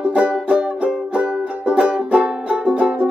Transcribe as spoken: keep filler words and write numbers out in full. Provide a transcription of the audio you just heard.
(no speech)